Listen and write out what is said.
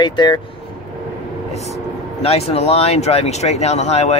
Right there. It's nice in the line, driving straight down the highway.